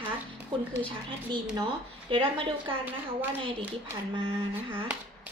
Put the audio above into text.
คุณคือชาวธาตุดินเนาะเดี๋ยวเรามาดูกันนะคะว่าในอดีตที่ผ่านมานะคะ